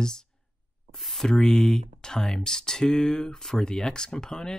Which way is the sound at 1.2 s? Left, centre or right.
Centre.